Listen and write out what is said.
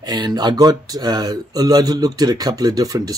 And I looked at a couple of different